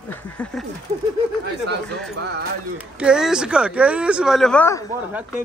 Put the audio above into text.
Que isso, cara? Que isso? Vai levar? Bora, já tem.